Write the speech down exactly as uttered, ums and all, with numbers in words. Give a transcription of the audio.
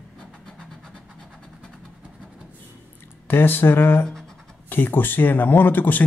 τέσσερα και είκοσι ένα. Μόνο το είκοσι.